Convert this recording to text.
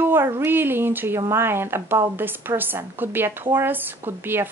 You are really into your mind about this person. Could be a Taurus, could be a